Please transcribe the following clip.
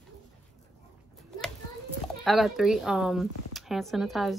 I got 3 hand sanitizers.